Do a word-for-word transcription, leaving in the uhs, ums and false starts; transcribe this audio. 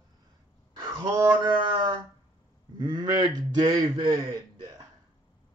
Connor McDavid.